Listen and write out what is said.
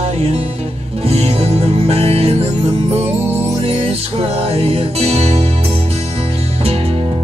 Even the man in the moon is crying.